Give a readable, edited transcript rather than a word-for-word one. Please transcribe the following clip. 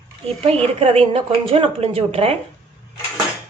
இப்போ இருக்கிறது இன்னும் கொஞ்சம் நான் புழிஞ்சு விட்றேன்.